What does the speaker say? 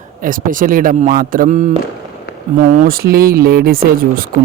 Especially ఇక్కడ మాత్రం mostly లేడీసే.